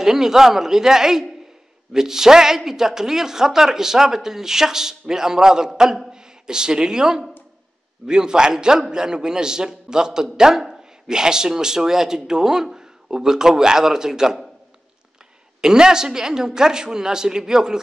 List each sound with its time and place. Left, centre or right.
0.0 s a man's voice: centre
15.6 s speech: centre